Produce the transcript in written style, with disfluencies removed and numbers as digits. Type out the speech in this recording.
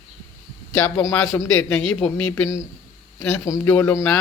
จับออกมาสมเด็จอย่างนี้ผมมีเป็น นะผมโยนลงน้ำ